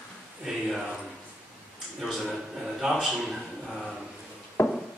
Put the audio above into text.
There was an adoption.